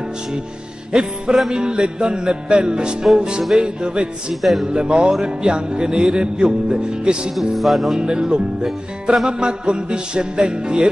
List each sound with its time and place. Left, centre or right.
0.9 s music: right
4.3 s speech: centre
4.7 s music: right
7.5 s speech: centre
8.0 s music: right